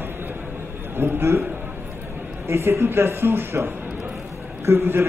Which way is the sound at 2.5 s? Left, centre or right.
Right.